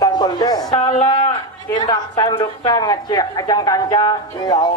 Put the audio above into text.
Tangkul deh. Salaq tindak tanduk te ngecek ajang kanca. Iya.